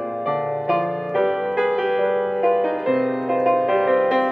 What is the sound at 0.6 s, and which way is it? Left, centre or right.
Music, centre.